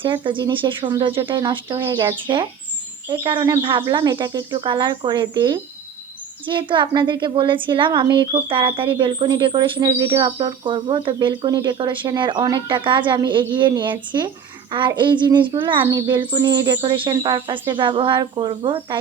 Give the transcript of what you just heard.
তো জিনিসের সৌন্দর্যটাই নষ্ট হয়ে গেছে। এই কারণে ভাবলাম এটাকে একটু কালার করে দিই। যেহেতু আপনাদেরকে বলেছিলাম আমি খুব তাড়াতাড়ি বেলকনি ডেকোরেশনের ভিডিও আপলোড করব, তো বেলকনি ডেকোরেশনের অনেকটা কাজ আমি এগিয়ে নিয়েছি। আর এই জিনিসগুলো আমি বেলকনি ডেকোরেশন পারপাসে ব্যবহার করব, তাই।